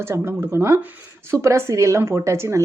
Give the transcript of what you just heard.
சம்பளம் கொடுக்கணும். சூப்பராக சீரியல்லாம் போட்டாச்சு. நல்லா.